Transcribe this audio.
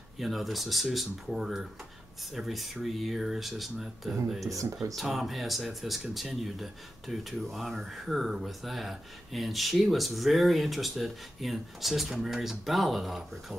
You know, there's the Susan Porter every 3 years, isn't it? Tom has continued to honor her with that. And she was very interested in Sister Mary's ballad opera collection.